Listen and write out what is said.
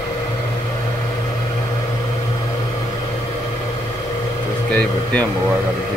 Just gave a demo. I gotta get